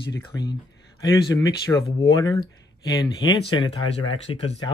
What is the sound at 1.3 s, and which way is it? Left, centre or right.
Speech, centre.